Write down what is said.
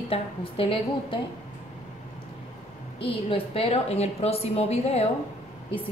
A usted le guste y lo espero en el próximo video. Y si